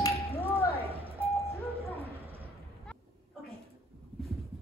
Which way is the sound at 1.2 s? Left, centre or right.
Centre.